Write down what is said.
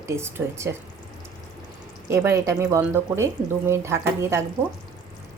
Test হয়েছে। এবার এটা আমি বন্ধ করে 2 মিনিট ঢাকা দিয়ে রাখবো।